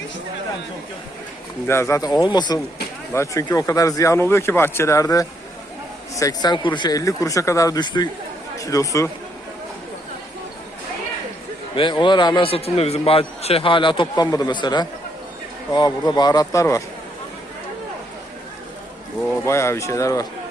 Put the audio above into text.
Ya zaten olmasın. Lan çünkü o kadar ziyan oluyor ki bahçelerde. 80 kuruşa, 50 kuruşa kadar düştü kilosu. Ve ona rağmen satılmıyor. Bizim bahçe hala toplanmadı mesela. Aa, burada baharatlar var. Oo, bayağı bir şeyler var.